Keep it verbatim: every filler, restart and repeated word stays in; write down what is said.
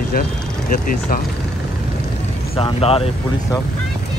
जतीन शाह शानदार है पुलिस सब।